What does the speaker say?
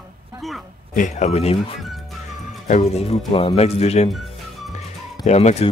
Et abonnez-vous. Abonnez-vous pour un max de j'aime. Et un max de